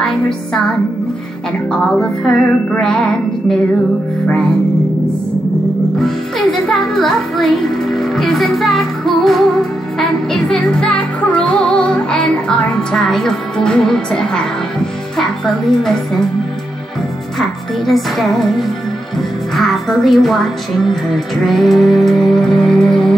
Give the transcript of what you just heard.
By her son and all of her brand new friends. Isn't that lovely? Isn't that cool? And isn't that cruel? And aren't I a fool to have happily listened, happy to stay, happily watching her drift?